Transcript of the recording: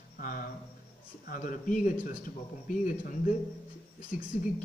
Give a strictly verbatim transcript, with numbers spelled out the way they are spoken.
அதோட pH first பார்ப்போம். PH வந்து சிக்ஸுக்கு.